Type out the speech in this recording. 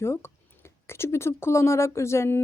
Yok. Küçük bir tüp kullanarak üzerine